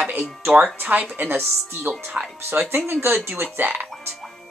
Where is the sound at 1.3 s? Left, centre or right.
Right.